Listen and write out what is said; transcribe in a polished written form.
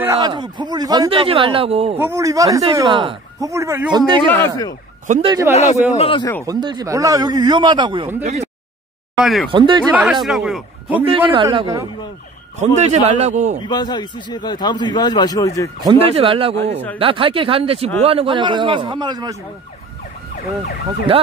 가지고 법을 위반했다고요. 건들지 말라고. 법을 위반했어요. 건들지 마. 법을 위반. 건들지 마. 올라가세요. 건들지 말라고요. 올라가세요. 건들지 말라고. 올라가 여기 위험하다고요. 건들지 아니에요. 건들지 말라고. 건들지 말라고. 건들지 말라고. 위반사항 있으시니까 다음부터 위반하지 마시고 이제. 건들지 말라고. 나 갈 길 가는데 지금 뭐 하는 거냐고요. 반말하지 마시고. 나.